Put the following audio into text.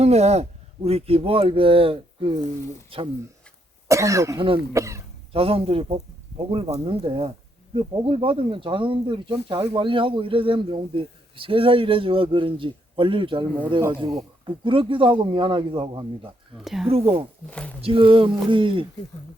처음에 우리 기보할배 그 참 산소 터는 자손들이 복을 받는데 그 복을 받으면 자손들이 좀 잘 관리하고 이래 되면 좋은데 세상 이래저가 그런지 관리를 잘 못해가지고 부끄럽기도 하고 미안하기도 하고 합니다. 그리고 지금 우리